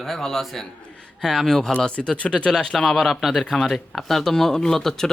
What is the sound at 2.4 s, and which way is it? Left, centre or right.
Speech, centre.